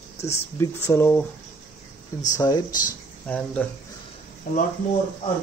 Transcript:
This big fellow inside, and a lot more are